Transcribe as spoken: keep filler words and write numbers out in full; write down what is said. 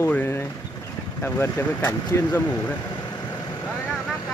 Này, nhà vườn cho cái cảnh chuyên dâm ủ đây.